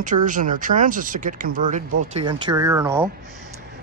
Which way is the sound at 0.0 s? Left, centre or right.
Centre.